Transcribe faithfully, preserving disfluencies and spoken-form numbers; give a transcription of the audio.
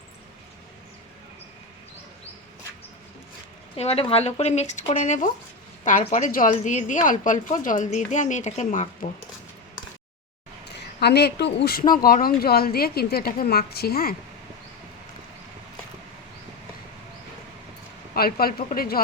এবারে ভালো করে মিক্সড করে নেব। তারপরে জল দিয়ে দিয়ে অল্প অল্প জল দিয়ে দিয়ে আমি এটাকে মাখবো। আমি একটু উষ্ণ গরম জল দিয়ে কিন্তু এটাকে মাখছি। হ্যাঁ, অল্প অল্প করে জল।